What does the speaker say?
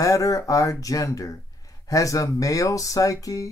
Matter our gender, has a male psyche.